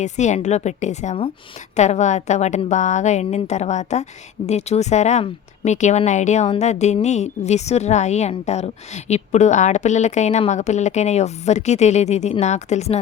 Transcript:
వేసి ఎండలో పెట్టేసాము. తర్వాత వాటిని బాగా ఎండిన తర్వాత ఇది చూసారా, మీకు ఏమన్నా ఐడియా ఉందా? దీన్ని విసుర్రాయి అంటారు. ఇప్పుడు ఆడపిల్లలకైనా మగపిల్లలకైనా ఎవ్వరికీ తెలియదు ఇది. నాకు తెలిసిన.